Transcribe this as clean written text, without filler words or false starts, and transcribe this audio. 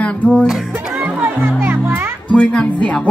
Thôi. 10.000 rẻ quá. 10.000 rẻ quá.